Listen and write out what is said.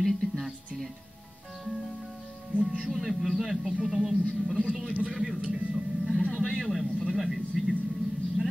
15 лет. Ученые утверждают по фотоловушка, потому что он и фотографироваться перестал. Может, надоело ему фотографии светиться.